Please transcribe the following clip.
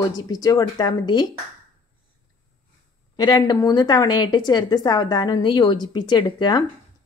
യോജിപ്പിച്ച് കൊടുത്താൽ മതി. 2-3 തവണയായിട്ട് ചേർത്ത് സാവധാനം ഒന്ന് യോജിപ്പിച്ചെടുക്കുക.